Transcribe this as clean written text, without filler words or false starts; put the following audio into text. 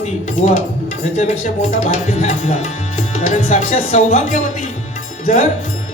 बुवा, याच्यापेक्षा मोठा भाग्य नाही आपला, कारण साक्षात सौभाग्यवती जर.